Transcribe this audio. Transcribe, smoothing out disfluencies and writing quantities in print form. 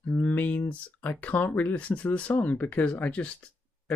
means I can't really listen to the song because I just